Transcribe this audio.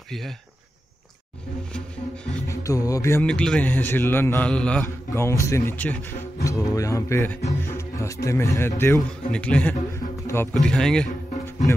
भी है। तो अभी हम निकल रहे हैं सिल्ला नाला गांव से नीचे। तो यहाँ पे रास्ते में है देव, निकले हैं तो आपको दिखाएंगे। अपने।